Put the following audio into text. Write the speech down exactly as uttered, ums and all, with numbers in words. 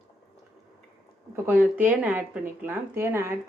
இப்போ கொஞ்சம் தேனை ஆட் பண்ணிக்கலாம். தேனை ஆட்.